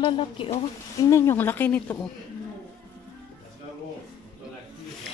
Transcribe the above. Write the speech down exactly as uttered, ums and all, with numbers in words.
Lalaki, oh. Tingnan nyo, ang laki nito, oh.